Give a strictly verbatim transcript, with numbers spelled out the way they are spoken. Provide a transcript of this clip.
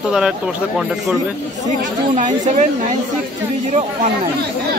তো তারা তোমার সাথে কন্ট্যাক্ট করবে। Six two nine seven nine six three zero one nine.